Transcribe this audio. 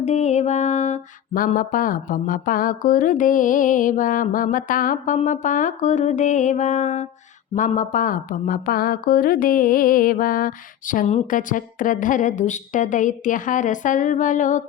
దేవా, మమ పాపమపాకురు దేవా, మమ తాపమపాకురు దేవా, మమ పాపమపాకురు దేవా. శంఖచక్రధర దుష్టదైత్యహర సర్వలోక.